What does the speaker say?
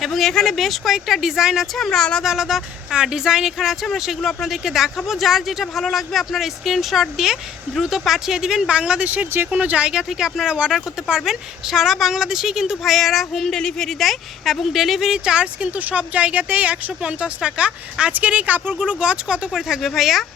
এবং এখানে বেশ কয়েকটা ডিজাইন আছে, আমরা আলাদা আলাদা ডিজাইন এখানে আছে, আমরা সেগুলো আপনাদেরকে দেখাবো। যার যেটা ভালো লাগবে আপনারা স্ক্রিনশট দিয়ে দ্রুত পাঠিয়ে দিবেন। বাংলাদেশের যে কোনো জায়গা থেকে আপনারা অর্ডার করতে পারবেন। সারা বাংলাদেশেই কিন্তু ভাইয়ারা হোম ডেলিভারি দেয় এবং ডেলিভারি চার্জ কিন্তু সব জায়গাতেই 150 টাকা। আজকের এই কাপড়গুলো গজ কত করে থাকবে ভাইয়া?